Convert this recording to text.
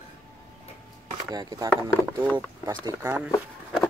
Ya, kita akan menutup, pastikan.